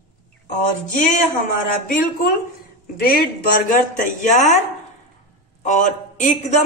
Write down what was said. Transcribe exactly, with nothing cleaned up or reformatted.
और ये हमारा बिल्कुल ब्रेड बर्गर तैयार और एकदम।